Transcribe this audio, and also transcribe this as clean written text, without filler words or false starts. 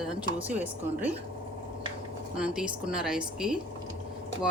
అని చూసి వేసుకోండి. మనం తీసుకున్న రైస్కి.